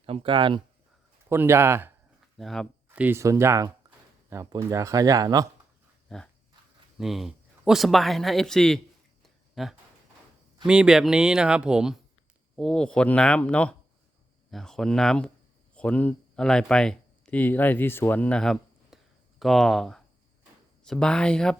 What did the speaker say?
ทำการ พ่นยา นะครับ ที่สวนยาง นะพ่นยาฆ่าหญ้าเนาะ นะ นี่โอ้สบายนะ FC นะ มีแบบนี้นะครับผม โอ้ขนน้ำเนาะ นะขนน้ำขนอะไรไปที่ไร่ที่สวนนะครับ ก็ สบายครับ